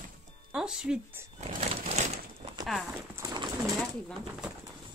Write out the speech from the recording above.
Ensuite, ah, on y arrive, hein.